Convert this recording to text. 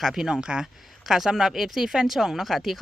ค่ะพี่น้องค่ะ ค่ะ สำหรับ FC แฟนช่องเนาะค่ะที่